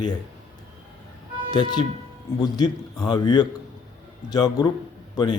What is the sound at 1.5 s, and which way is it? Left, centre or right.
A man's voice, centre.